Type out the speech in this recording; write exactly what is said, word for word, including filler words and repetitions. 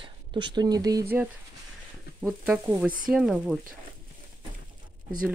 То, что не доедят, вот такого сена вот зеленого.